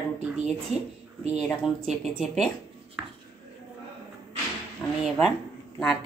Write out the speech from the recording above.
রুটি দিয়েছি, দিয়ে এরকম চেপে চেপে আমি এবার নারকেল।